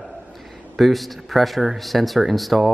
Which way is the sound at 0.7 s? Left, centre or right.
Centre.